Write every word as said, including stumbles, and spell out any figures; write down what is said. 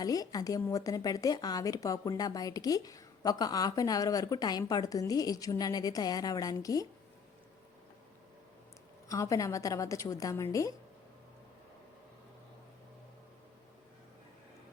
అదే మూతను పెడితే ఆవిరి పోకుండా బయటికి ఒక half an hour వరకు టైం పడుతుంది ఈ జున్ను అనేది తయారవడానికి. Half an hour తర్వాత చూద్దామండి.